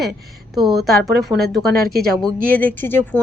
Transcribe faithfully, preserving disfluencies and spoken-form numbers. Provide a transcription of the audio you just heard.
তো তারপরে ফোনের দোকানে আর কি যাবো। গিয়ে দেখছি যে ফোন।